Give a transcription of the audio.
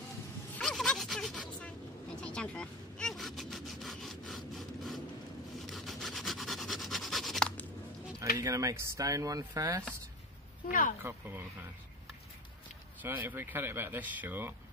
Don't take your jumper off. Are you going to make stone one first? No. Or copper one first? So if we cut it about this short.